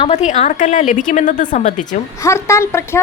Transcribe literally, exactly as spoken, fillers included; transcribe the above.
അവധി ആർക്കെല്ലാം ലഭിക്കുമെന്നത് സംബന്ധിച്ചും ഹർത്താൽ.